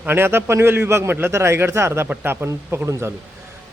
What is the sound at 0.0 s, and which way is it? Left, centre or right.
A man's voice, right.